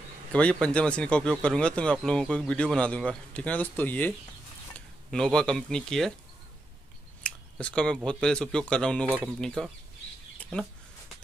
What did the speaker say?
कि भाई ये पंचर मशीन का उपयोग करूँगा तो मैं आप लोगों को एक वीडियो बना दूँगा, ठीक है ना दोस्तों। ये नोवा कंपनी की है, इसका मैं बहुत पहले से उपयोग कर रहा हूँ नोवा कंपनी का, है ना।